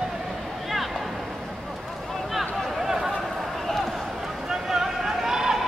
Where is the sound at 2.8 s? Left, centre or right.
Centre.